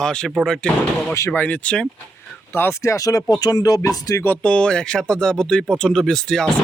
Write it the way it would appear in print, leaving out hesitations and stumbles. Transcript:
সেই প্রোডাক্টটি একজন প্রবাসী বাই নিচ্ছে। তো আজকে আসলে প্রচণ্ড বৃষ্টি, গত এক সপ্তাহ যাবতই প্রচণ্ড বৃষ্টি। আজকে।